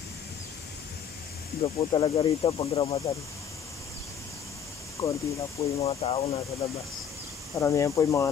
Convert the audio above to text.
Iba po talaga rito pag Ramadan. Konti lang po yung mga tao nasa labas. Karamihan po yung mga